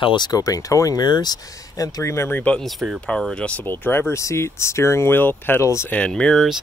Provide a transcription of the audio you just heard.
Telescoping towing mirrors, and three memory buttons for your power adjustable driver's seat, steering wheel, pedals, and mirrors.